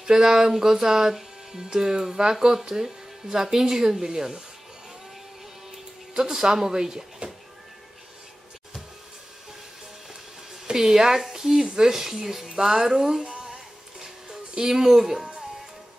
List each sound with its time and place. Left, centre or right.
0.0 s speech: right
6.1 s speech: right
10.5 s speech: centre
13.5 s music: centre